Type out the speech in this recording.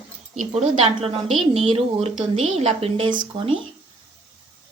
ఇప్పుడు దాంట్లో నుండి నీరు ఊరుతుంది. ఇలా పిండేసుకొని.